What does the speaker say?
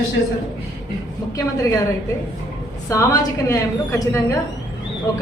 చేశారు? ముఖ్యమంత్రి గారు అయితే సామాజిక న్యాయంలో ఖచ్చితంగా ఒక